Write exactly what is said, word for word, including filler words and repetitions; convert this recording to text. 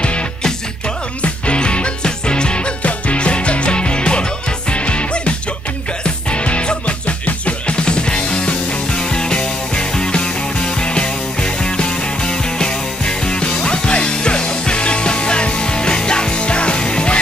Easy perms, agreement is achievement, can't you change the check for worms? We need your invest, too much interest. We get a fifty percent reduction.